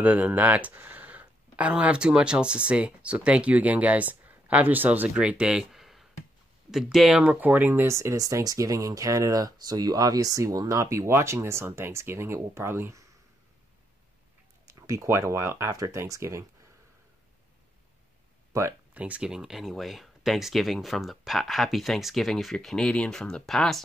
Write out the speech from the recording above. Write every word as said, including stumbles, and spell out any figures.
Other than that, I don't have too much else to say. So thank you again, guys. Have yourselves a great day. The day I'm recording this, it is Thanksgiving in Canada, so you obviously will not be watching this on Thanksgiving. It will probably be quite a while after Thanksgiving. But Thanksgiving anyway. Thanksgiving from the pa- happy Thanksgiving if you're Canadian from the past.